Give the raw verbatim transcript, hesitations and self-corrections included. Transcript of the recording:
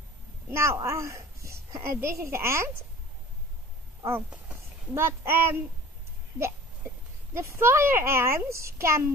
Now, uh, this is the ant. Oh, but um, the the fire ants can.